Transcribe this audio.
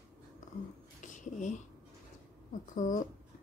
Okay အခု။